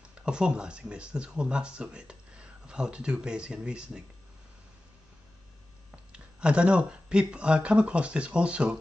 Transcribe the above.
of formalising this. There's a whole mass of it, of how to do Bayesian reasoning. And I know people, I come across this also.